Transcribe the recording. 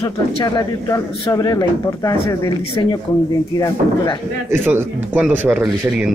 Otra charla virtual sobre la importancia del diseño con identidad cultural. ¿Esto cuándo se va a realizar y en